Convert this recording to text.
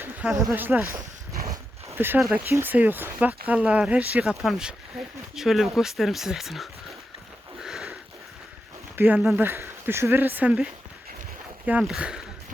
Arkadaşlar, dışarıda kimse yok. Bakkallar, her şey kapanmış. Şöyle bir göstereyim size sana. Bir yandan da düşüverirsem bir yandık.